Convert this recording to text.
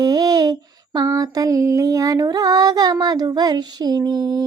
మా తల్లి అనురాగ మధువర్షిణి.